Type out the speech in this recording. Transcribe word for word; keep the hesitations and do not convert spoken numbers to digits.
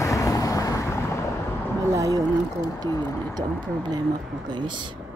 Malayo ng konti yun. Ito ang problema ko, guys.